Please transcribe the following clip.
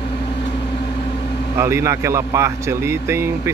Ali naquela parte ali tem um